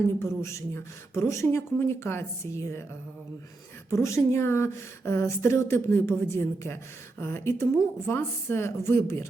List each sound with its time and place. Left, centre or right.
0.2 s speech: left
3.8 s speech: left